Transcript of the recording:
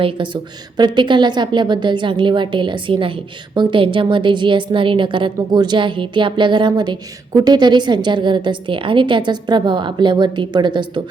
असो, प्रत्येकालाच आपल्याबद्दल चांगले वाटेल असे नाही. मग त्यांच्यामध्ये जी असणारी नकारात्मक ऊर्जा आहे ती आपल्या घरामध्ये कुठेतरी संचार करत असते आणि त्याचाच प्रभाव आपल्यावरती पडत असतो.